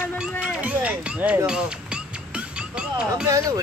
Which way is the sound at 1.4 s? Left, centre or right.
Centre.